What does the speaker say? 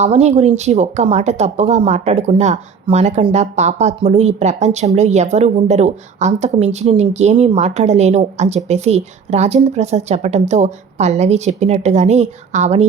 అవని గురించి ఒక్క మాట తప్పుగా మాట్లాడుకున్నా మనకండా పాపాత్ములు ఈ ప్రపంచంలో ఎవరు ఉండరు. అంతకు మించి నేను ఇంకేమీ మాట్లాడలేను అని చెప్పేసి రాజేంద్ర ప్రసాద్ చెప్పటంతో పల్లవి చెప్పినట్టుగానే అవని.